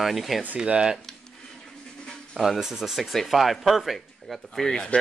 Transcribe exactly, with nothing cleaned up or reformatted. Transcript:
You can't see that. Uh, this is a six eight five. Perfect. I got the Furious Oh, yeah.